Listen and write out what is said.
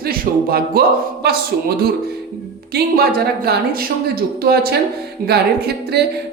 সৌভাগ্য বা সুমধুর। কিংবা যারা গানের সঙ্গে যুক্ত আছেন, গানের ক্ষেত্রে।